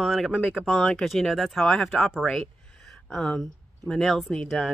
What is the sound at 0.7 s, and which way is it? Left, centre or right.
Speech, centre.